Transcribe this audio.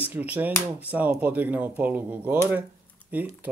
Isključenju samo podignemo polugu gore i to.